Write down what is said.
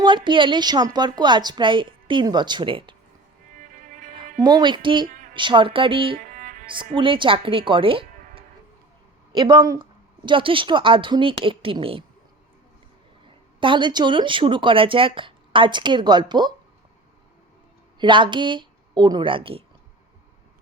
আর পিয়ালের সম্পর্ক আজ প্রায় 3 বছরের। মৌ একটি সরকারি স্কুলে চাকরি করে এবং যথেষ্ট আধুনিক একটি মেয়ে। তাহলে চলুন শুরু করা যাক আজকের গল্প, রাগে অনুরাগে।